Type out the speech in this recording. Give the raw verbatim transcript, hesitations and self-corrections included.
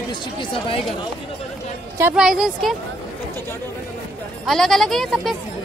Lipstick की सफाई करो। क्या प्राइस है इसके? अलग अलग है ये सबके?